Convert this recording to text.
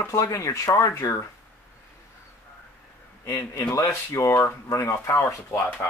Plug in your charger unless you're running off power supply power.